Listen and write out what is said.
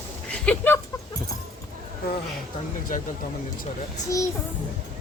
ತಣ್ಣಗೆ ಜಾಗದಲ್ಲಿ ತಗೊಂಬಂದು ನಿಲ್ಸೋರೆ. ಚೀಸ್.